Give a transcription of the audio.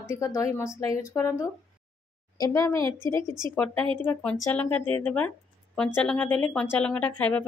ଅଧିକ ଦହି ମସଲା ୟୁଜ୍ କରନ୍ତୁ। ଏବେ ଆମେ ଏଥିରେ କିଛି କଟା ହେଇଥିବା କଞ୍ଚା ଲଙ୍କା ଦେଇଦେବା। କଞ୍ଚା ଲଙ୍କା ଦେଲେ କଞ୍ଚା ଲଙ୍କାଟା ଖାଇବା।